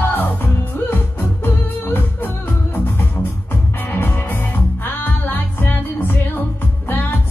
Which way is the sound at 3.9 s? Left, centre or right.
Left.